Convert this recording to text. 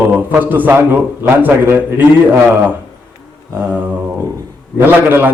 First song launch ಆಗಿದೆ. ಇಡೀ ಎಲ್ಲ ಕಡೆ ಲಾಂಚ್.